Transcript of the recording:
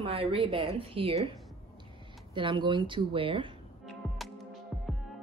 My Ray-Bans here that I'm going to wear.